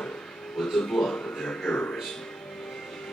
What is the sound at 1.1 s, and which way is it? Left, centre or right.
Speech, left.